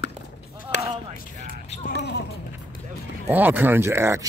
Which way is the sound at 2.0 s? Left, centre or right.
Left.